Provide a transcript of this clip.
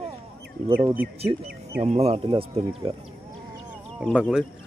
ഇവിടെ ഉദിച്ച് നമ്മളെ നാട്ടിൽ അസ്തമിക്കുക. കണ്ടങ്ങൾ.